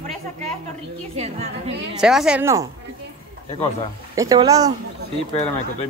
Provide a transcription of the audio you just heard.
Fresa que esto es riquísimo. ¿Se va a hacer, no? ¿Qué cosa? ¿Este volado? Sí, espérame que estoy.